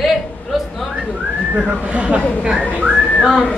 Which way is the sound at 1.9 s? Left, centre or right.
Centre.